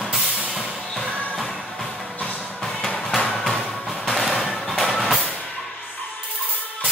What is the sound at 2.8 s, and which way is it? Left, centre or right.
Music, centre.